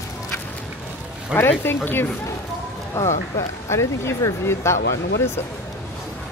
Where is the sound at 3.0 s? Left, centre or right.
Left.